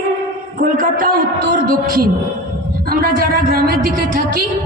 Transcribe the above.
কলকাতা উত্তর দক্ষিণ, আমরা যারা গ্রামের দিকে থাকি।